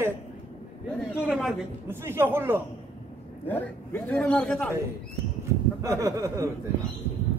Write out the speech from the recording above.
ቪክቶሪያ ማርኬት። ንሱ እሾ ኩሎ። ቪክቶሪያ ማርኬት።